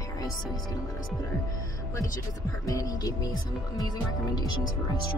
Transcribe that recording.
Paris, so he's gonna let us put our luggage at his apartment. He gave me some amazing recommendations for restaurants.